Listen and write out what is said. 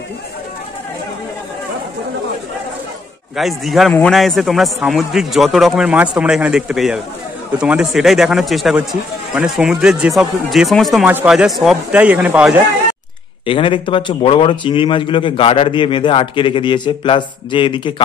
Guys, দীঘার মোহনায় এসে তোমরা সামুদ্রিক যত রকমের মাছ তোমরা এখানে দেখতে পেয়ে যাবে। তো তোমাদের সেটাই দেখানোর চেষ্টা করছি, মানে সমুদ্রের যে সমস্ত মাছ পাওয়া যায় সবটাই এখানে পাওয়া যায়। এখানে দেখতে পাচ্ছ বড় বড় চিংড়ি মাছগুলোকে গার্ডার দিয়ে বেঁধে আটকে রেখে দিয়েছে, প্লাস যে এদিকে।